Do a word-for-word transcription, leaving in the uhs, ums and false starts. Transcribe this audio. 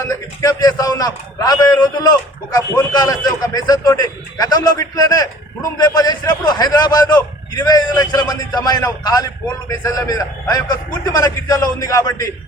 అందరికీ విజ్ఞప్తి చేస్తా ఉన్నాం. రాబోయే రోజుల్లో ఒక ఫోన్ కాల్ వస్తే, ఒక మెసేజ్ తోటి, గతంలో ఇట్లనే కుటుంబ దెబ్బ చేసినప్పుడు హైదరాబాద్ లో ఇరవై ఐదు లక్షల మంది జమ అయిన ఖాళీ ఫోన్లు, మెసేజ్ల మీద. ఆ యొక్క స్ఫూర్తి మన గిరిజనుల్లో ఉంది కాబట్టి.